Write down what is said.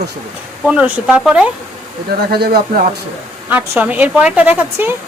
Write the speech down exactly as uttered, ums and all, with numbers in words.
পনেরোশো। তারপরে এটা রাখা যাবে আপনার আটশো। আটশো। আমি এরপরেরটা দেখাচ্ছি।